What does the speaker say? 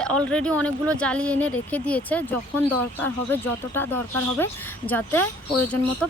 Already অনেকগুলো জালি এনে রেখে দিয়েছে, যখন দরকার হবে, যতটা দরকার হবে, যাতে প্রয়োজন মতো।